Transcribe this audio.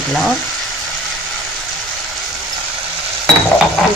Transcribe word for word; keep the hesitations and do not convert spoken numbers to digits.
(no speech)